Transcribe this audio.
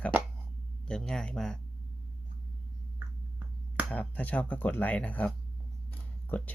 ครับ เติมง่ายมาก ครับ ถ้าชอบก็กดไลค์นะครับ กด